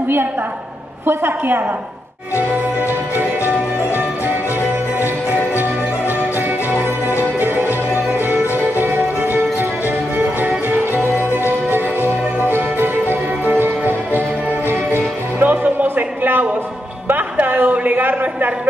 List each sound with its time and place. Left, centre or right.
1.0 s a woman's voice: right
2.5 s music: right
17.1 s a sound: right